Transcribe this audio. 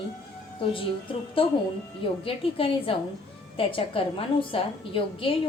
तो जीव तृप्त होऊन योग्य ठिकाणी जाऊन त्याच्या कर्मानुसार योग्य.